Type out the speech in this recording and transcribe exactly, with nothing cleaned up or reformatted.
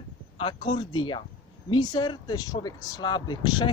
Acordia. Miser to jest człowiek słaby, krzehki.